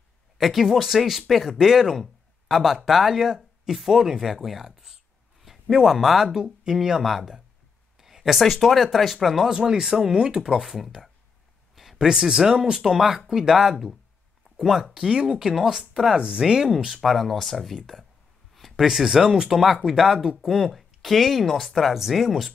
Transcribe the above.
é que vocês perderam a batalha e foram envergonhados. Meu amado e minha amada, essa história traz para nós uma lição muito profunda. Precisamos tomar cuidado com aquilo que nós trazemos para a nossa vida. Precisamos tomar cuidado com quem nós trazemos.